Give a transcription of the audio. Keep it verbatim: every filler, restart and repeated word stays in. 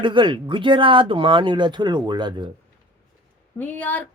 நாடுகள் குஜராத் மாநிலத்தில் உள்ளது. நியூயார்க்.